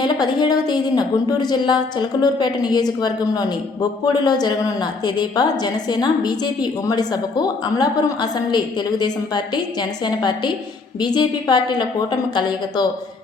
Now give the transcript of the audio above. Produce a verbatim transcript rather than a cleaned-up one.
నెల పదిహేడవ తేదీన గుంటూరు జిల్లా చిలకలూరుపేట నియోజకవర్గంలోని బొప్పూడిలో జరగనున్న తెదేపా, జనసేన, బీజేపీ ఉమ్మడి సభకు Amalapuram assembly Telugu Desam party, Janasena party, BJP పార్టీల కూటమి కలయికతో.